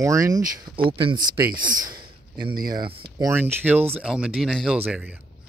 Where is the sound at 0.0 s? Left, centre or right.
Centre.